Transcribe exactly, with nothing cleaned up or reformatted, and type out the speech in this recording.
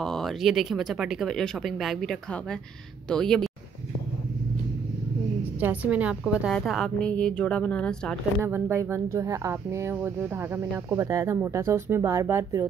और ये देखें बच्चा पार्टी का शॉपिंग बैग भी रखा हुआ है। तो ये जैसे मैंने आपको बताया था, आपने ये जोड़ा बनाना स्टार्ट करना है one by one. जो है आपने वो जो धागा मैंने आपको बताया था मोटा सा, उसमें बार बार पिरो।